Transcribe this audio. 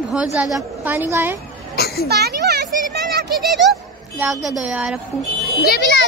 बहुत ज्यादा। पानी कहाँ है? पानी वहाँ से मैं ला के दे दूँ? ला के दो यार अप्पू। ये भी ला।